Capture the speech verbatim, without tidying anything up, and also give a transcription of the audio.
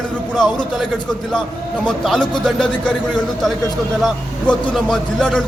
ಹೇಳಿದ್ರು ಕೂಡ ಅವರು ತಲೆ ಕೆಡ್ಸ್ಕೊಂತಿಲ್ಲ. ನಮ್ಮ ತಾಲೂಕು ದಂಡಾಧಿಕಾರಿಗಳು ಹೇಳಿದ್ರು ತಲೆ ಕೆಡ್ಸ್ಕೊಂತಿಲ್ಲ. ಇವತ್ತು ನಮ್ಮ ಜಿಲ್ಲಾಡಳಿತ.